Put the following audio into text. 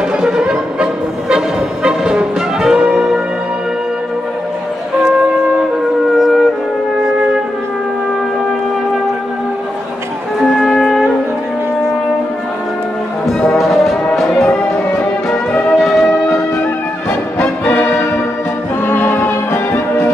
(no speech)